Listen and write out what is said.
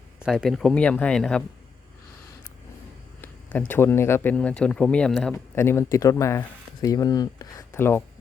ใส่เป็นโครเมียมให้นะครับ กันชนนี่ก็เป็นกันชนโครเมียมนะครับ แต่นี่มันติดรถมาสีมันถลอก